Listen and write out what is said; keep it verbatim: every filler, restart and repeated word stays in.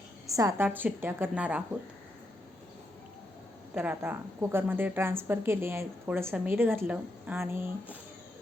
सात आठ शिट्ट्या करणार आहोत. तर आता कुकरमध्ये ट्रान्सफर केले आहे, थोडंसं मीठ घातलं आणि.